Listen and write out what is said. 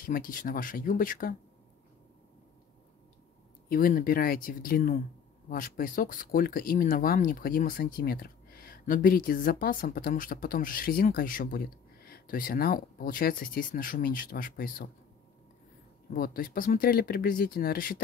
Схематично ваша юбочка. И вы набираете в длину ваш поясок, сколько именно вам необходимо сантиметров. Но берите с запасом, потому что потом же резинка еще будет. То есть она, получается, естественно, что уменьшит ваш поясок. Вот, то есть посмотрели приблизительно, рассчитали.